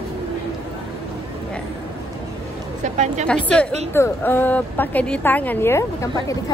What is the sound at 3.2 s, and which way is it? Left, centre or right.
A woman's voice, centre.